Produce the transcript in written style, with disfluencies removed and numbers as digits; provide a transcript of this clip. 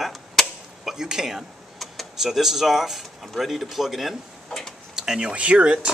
But you can. So this is off. I'm ready to plug it in, and you'll hear it.